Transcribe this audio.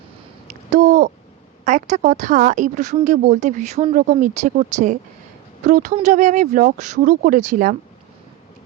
তো একটা কথা এই প্রসঙ্গে বলতে ভীষণ রকম ইচ্ছে করছে। প্রথম যবে আমি ভ্লগ শুরু করেছিলাম,